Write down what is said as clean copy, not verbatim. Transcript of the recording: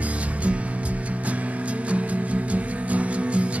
(no speech)